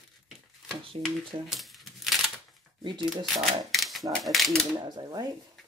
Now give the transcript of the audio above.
Actually, I need to redo this side. It's not as even as I like.